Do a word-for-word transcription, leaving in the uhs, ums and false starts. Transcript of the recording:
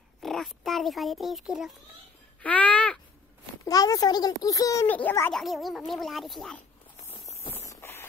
रफ्तार दिखा देते हैं इसकी रफ्तार। हाँ गाइस सॉरी, गलती से मेरी आवाज आ गई होगी, मम्मी बुला रही थी यार।